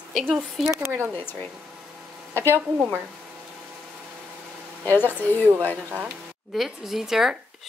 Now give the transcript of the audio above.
Ik doe 4 keer meer dan dit erin. Heb jij ook komkommer? Ja, dat is echt heel weinig, hè? Dit ziet er